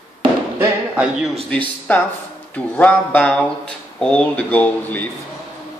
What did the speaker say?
Then I use this stuff to rub out all the gold leaf.